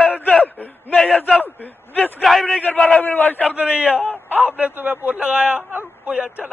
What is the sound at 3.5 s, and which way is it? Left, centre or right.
Speech, centre.